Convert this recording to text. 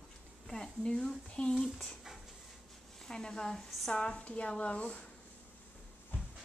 Got new paint, kind of a soft yellow.